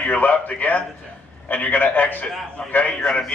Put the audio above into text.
Your left again, and you're going to exit, okay? You're going to